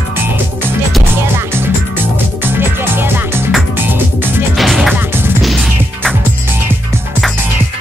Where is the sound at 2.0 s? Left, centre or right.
Right.